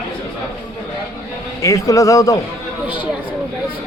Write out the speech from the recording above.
ఏ స్కూల్లో చదువుతావు?